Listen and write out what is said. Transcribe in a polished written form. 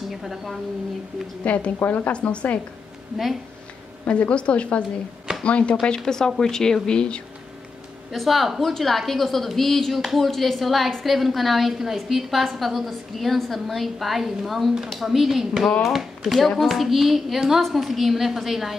Pra dar pra uma menininha que pediu. É, tem que colocar, senão seca. Né? Mas é gostoso de fazer. Mãe, então pede pro pessoal curtir o vídeo. Pessoal, curte lá. Quem gostou do vídeo, curte, deixa seu like, inscreva no canal aí que não é inscrito, passa para as outras crianças, mãe, pai, irmão, pra família inteira. Vó, e eu consegui, nós conseguimos, né, fazer lá.